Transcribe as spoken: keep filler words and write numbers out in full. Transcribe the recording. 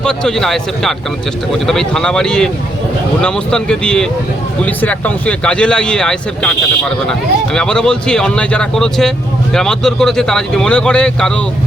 পাচ্ছে, ওই জন্য আইএসএফকে আটকানোর চেষ্টা করছে। তবে এই থানা বাড়িয়ে, গুন্ডামস্তানকে দিয়ে, পুলিশের একটা অংশকে কাজে লাগিয়ে আইএসএফকে আটকাতে পারবে না। আমি আবারও বলছি, এই অন্যায় যারা করেছে, যারা মারধর করেছে, তারা যদি মনে করে কারো।